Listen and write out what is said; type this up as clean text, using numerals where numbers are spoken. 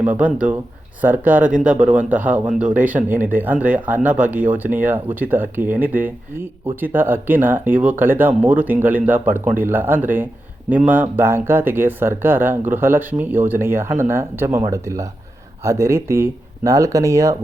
ಬಂದು ಸರ್ಕಾರದಿಂದ ಬರುವಂತಹ ಒಂದು ರೇಷನ್ ಏನಿದೆ, ಅಂದರೆ ಅನ್ನಭಾಗ್ಯ ಯೋಜನೆಯ ಉಚಿತ ಅಕ್ಕಿ ಏನಿದೆ, ಈ ಉಚಿತ ಅಕ್ಕಿನ ನೀವು ಕಳೆದ 3 ತಿಂಗಳಿಂದ ಪಡ್ಕೊಂಡಿಲ್ಲ ಅಂದರೆ ನಿಮ್ಮ ಬ್ಯಾಂಕ್ ಖಾತೆಗೆ ಸರ್ಕಾರ ಗೃಹಲಕ್ಷ್ಮಿ ಯೋಜನೆಯ ಹಣನ ಜಮಾ ಮಾಡೋದಿಲ್ಲ. ಅದೇ ರೀತಿ ನಾಲ್ಕನೆಯ.